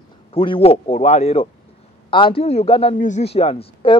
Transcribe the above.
Tuliwo olwaleero until Ugandan musicians.